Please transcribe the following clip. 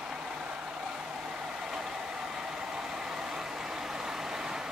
(no speech)